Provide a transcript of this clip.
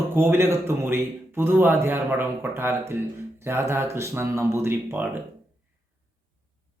Kovilakathumuri പുതുവാദ്യാർമഠം Kottarathil Radhakrishnan Namboodiripad.